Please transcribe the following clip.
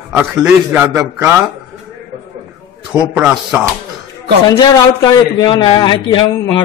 अखिलेश यादव का थोपड़ा साफ। संजय राउत का एक बयान आया है कि हम।